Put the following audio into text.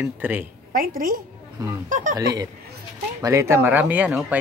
Tree. Pine tree? Maliit. Maliit, marami yan, oh.